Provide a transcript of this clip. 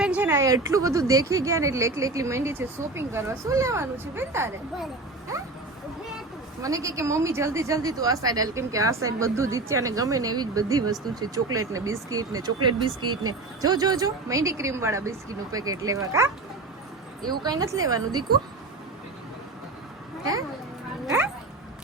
બેન છે ને અહીંયા એટલું બધું દેખી ગયા ને એટલે એકલી એકલી માંડી છે શોપિંગ કરવા. શું લેવાનું છે બેન તારે? હે? મને કહે કે મમ્મી, જલ્દી જલ્દી તું આ સાઈડ હાલ, કેમ કે આ સાઈડ બધું દિત્યાને ગમે ને એવી જ બધી વસ્તુ છે. ચોકલેટ ને બિસ્કીટ ને ચોકલેટ બિસ્કીટ ને જો જો જો, મૈંડી ક્રીમ વાળા બિસ્કીટનું પેકેટ લેવા કા? એવું કઈ નથી લેવાનું દીકુ? હે હે?